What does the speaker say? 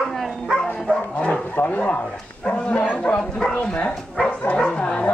Oh, met de tong. Nou, op de film, hè?